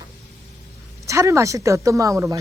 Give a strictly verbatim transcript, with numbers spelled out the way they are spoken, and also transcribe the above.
차를 마실 때 어떤 마음으로 마셔?